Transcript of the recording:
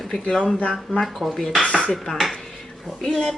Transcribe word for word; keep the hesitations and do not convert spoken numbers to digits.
Wygląda makowiec sypany. O ile